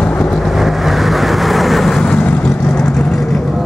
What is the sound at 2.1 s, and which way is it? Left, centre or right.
Vehicle, left.